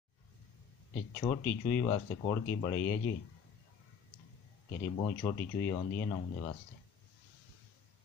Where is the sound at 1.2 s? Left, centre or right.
Centre.